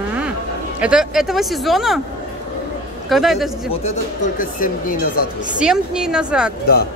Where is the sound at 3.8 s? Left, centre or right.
Left.